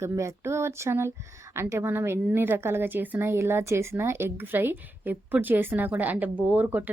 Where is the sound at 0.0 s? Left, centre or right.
Right.